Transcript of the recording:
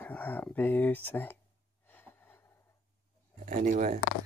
Look at that beauty. Anyway.